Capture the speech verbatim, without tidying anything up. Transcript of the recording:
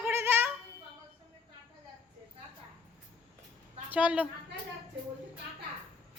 করে দাও। চলো।